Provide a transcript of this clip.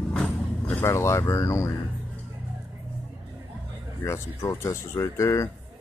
Right by the library in Olean. You got some protesters right there.